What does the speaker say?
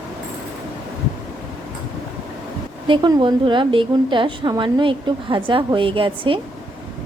দেখুন বন্ধুরা, বেগুনটা সামান্য একটু ভাজা হয়ে গেছে।